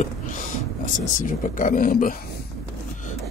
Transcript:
Acessível pra caramba.